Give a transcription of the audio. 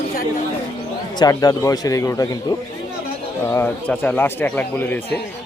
4 দাঁত বয়সের এই গরুটা কিন্তু চাচা লাস্ট 1 লাখ বলে দিয়েছে।